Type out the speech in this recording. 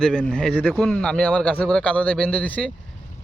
দেবেন। এই যে দেখুন, আমি আমার গাছের গোড়ায় কাদা দিয়ে বেঁধে দিছি।